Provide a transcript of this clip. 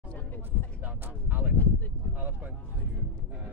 Alice went to.